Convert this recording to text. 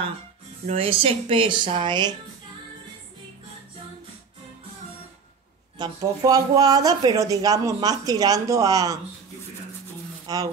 No es espesa, ¿eh? Tampoco aguada, pero digamos más tirando a.